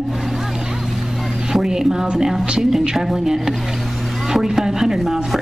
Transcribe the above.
48 miles in altitude and traveling at 4,500 miles per